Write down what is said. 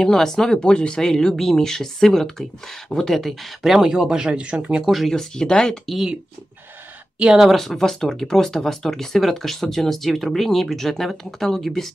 Дневной основе пользуюсь своей любимейшей сывороткой. Вот этой. Прямо ее обожаю, девчонки. Мне кожа ее съедает, и она в восторге, просто в восторге. Сыворотка 699 рублей, не бюджетная в этом каталоге, без